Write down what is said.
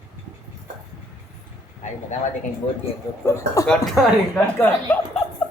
ભાઈ બધાવા દે, કંઈક બોલીએ. કટ કર, કટ કર.